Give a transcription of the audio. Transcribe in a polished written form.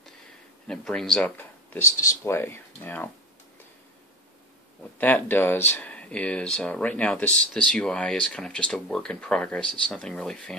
And it brings up this display. Now, what that does is right now this UI is kind of just a work in progress. It's nothing really fancy.